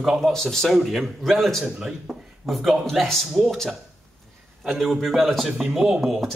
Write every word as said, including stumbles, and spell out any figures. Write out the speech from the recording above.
Got lots of sodium, relatively, we've got less water. And there will be relatively more water.